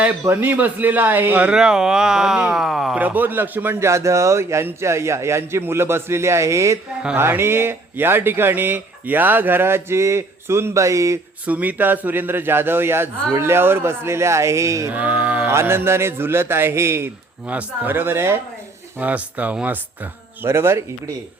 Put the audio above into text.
बनी बसलेला आहे. अरे वा. बनी, प्रबोध लक्ष्मण जाधव यांची मुलं बसलेली आहेत आणि या ठिकाणी या घराची सुनबाई सुमिता सुरेंद्र जाधव या झुल्यावर बसलेल्या आहेत, आनंदाने झुलत आहेत. मस्त. बरोबर आहे? मस्त मस्त. बरोबर इकडे.